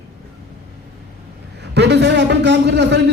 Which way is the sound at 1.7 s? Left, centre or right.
Right.